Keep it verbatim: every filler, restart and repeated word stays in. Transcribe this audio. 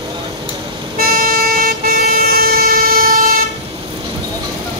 (no speech)